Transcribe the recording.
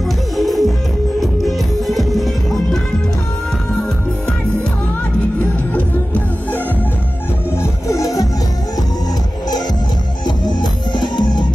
บุรี โอ้บ้านพ่อ บ้านพ่อคิดถึงเมือง ถึงคน